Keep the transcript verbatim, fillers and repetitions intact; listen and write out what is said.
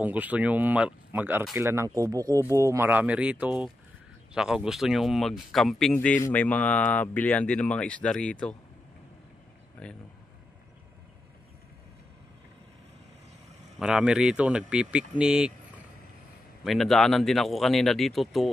Kung gusto nyo mag-arkila ng kubo-kubo, marami rito. Saka gusto nyo mag-camping din, may mga bilihan din ng mga isda rito. Ayan o. Marami rito, nagpipiknik. May nadaanan din ako kanina dito, two.